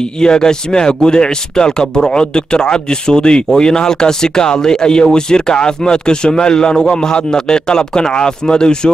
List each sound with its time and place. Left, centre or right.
0.0 s speech: centre